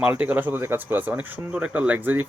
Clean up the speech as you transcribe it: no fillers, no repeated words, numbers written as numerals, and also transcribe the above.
Multi colour সুতাতে কাজ করা আছে। অনেক সুন্দর একটা লাক্সারি।